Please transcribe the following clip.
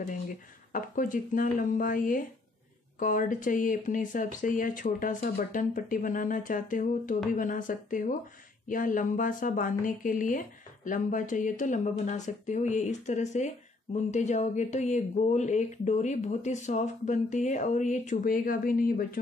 करेंगे। आपको जितना लंबा ये कॉर्ड चाहिए अपने हिसाब से, या छोटा सा बटन पट्टी बनाना चाहते हो तो भी बना सकते हो, या लंबा सा बांधने के लिए लंबा चाहिए तो लंबा बना सकते हो। ये इस तरह से बुनते जाओगे तो ये गोल एक डोरी बहुत ही सॉफ्ट बनती है और ये चुभेगा भी नहीं बच्चों।